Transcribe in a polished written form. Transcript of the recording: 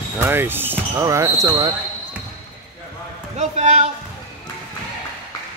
Nice. All right, that's all right. No foul.